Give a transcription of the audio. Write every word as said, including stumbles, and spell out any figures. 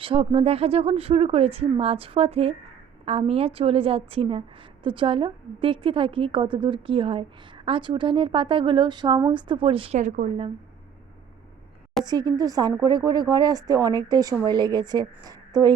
স্বপ্ন দেখা যখন শুরু করেছি মাঝপথে আমি আর চলে যাচ্ছি না। তো চলো দেখতে থাকি কতদূর কী হয়। আজ উঠানের পাতাগুলো সমস্ত পরিষ্কার করলাম। আজকে কিন্তু স্নান করে করে ঘরে আসতে অনেকটাই সময় লেগেছে। তো এই।